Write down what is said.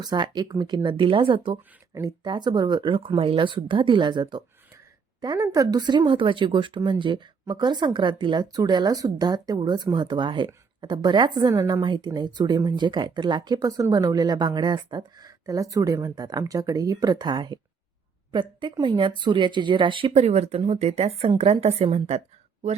एकमेकींना दिला जातो आणि त्याचबरोबर रखुमाईला सुद्धा दिला जातो. त्यानंतर दुसरी महत्त्वाची गोष्ट म्हणजे मकर संक्रांतीला चुड्याला सुद्धा तेवढंच महत्त्व आहे. आता बऱ्याच जणांना माहिती नाही चुडे म्हणजे काय, तर लाखेपासून बनवलेल्या बांगड्या असतात, त्याला चुडे म्हणतात. आमच्याकडे ही प्रथा आहे. प्रत्येक महिन्यात सूर्याचे जे राशी परिवर्तन होते त्यास संक्रांत असे म्हणतात.